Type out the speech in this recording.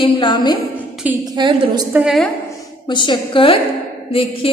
इमला में ठीक है, दुरुस्त है। मशक्कत, देखिए।